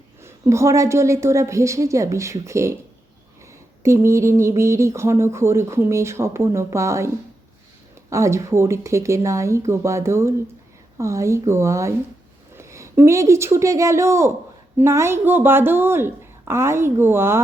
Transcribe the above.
ভরা জলে তোরা ভেসে যাবি সুখে। তিমির নিবিড় ঘনঘোর ঘুমে স্বপন পাই, আজ ভোর থেকে নাই গো বাদল, I go I. মেঘ ছুটে গেল, নাই গো বাদল, I go.